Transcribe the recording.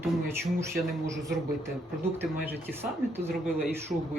Думаю, чому ж я не можу зробити? Продукти майже ті самі, то зробила і шубу,